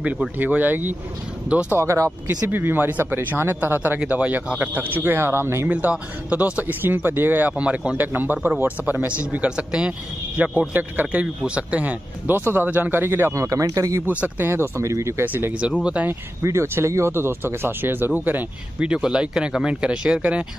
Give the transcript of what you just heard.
बिल्कुल ठीक हो जाएगी। दोस्तों अगर आप किसी भी बीमारी से परेशान हैं, तरह तरह की दवाइयाँ खाकर थक चुके हैं, आराम नहीं मिलता, तो दोस्तों स्क्रीन पर दिए गए आप हमारे कॉन्टैक्ट नंबर पर व्हाट्सएप पर मैसेज भी कर सकते हैं या कॉन्टैक्ट करके भी पूछ सकते हैं। दोस्तों ज़्यादा जानकारी के लिए आप हमें कमेंट करके भी पूछ सकते हैं। दोस्तों मेरी वीडियो कैसी लगी ज़रूर बताएं। वीडियो अच्छी लगी हो तो दोस्तों के साथ शेयर ज़रूर करें। वीडियो को लाइक करें, कमेंट करें, शेयर करें।